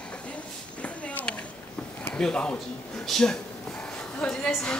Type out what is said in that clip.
可是没有。没有打火机。打火机在实验。